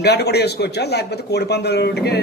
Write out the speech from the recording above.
ఆట కూడా వేసుకోవచ్చా లేకపోతే కోడి పందాలకి?